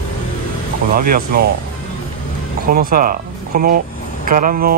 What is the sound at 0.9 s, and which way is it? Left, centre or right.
Speech, right.